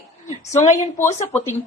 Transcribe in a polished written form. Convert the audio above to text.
So ngayon po sa puting